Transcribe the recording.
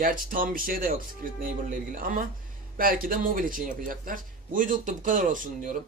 Gerçi tam bir şey de yok Secret Neighbor ile ilgili ama belki de mobil için yapacaklar. Bu videoluk da bu kadar olsun diyorum.